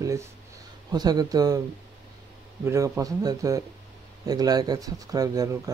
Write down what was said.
Please हो सके तो वीडियो को पसंद है तो एक लाइक और सब्सक्राइब जरूर करें।